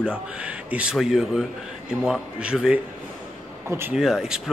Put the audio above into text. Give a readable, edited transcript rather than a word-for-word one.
Là et soyez heureux. Et moi, je vais continuer à explorer.